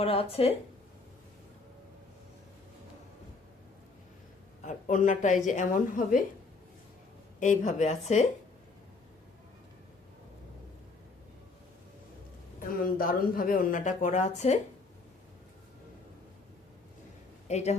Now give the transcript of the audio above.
করা আছে। আর ওড়নাটা এই যে এমন হবে, এইভাবে আছে, এমন দারুণভাবে ওড়নাটা করা আছে। এইটা।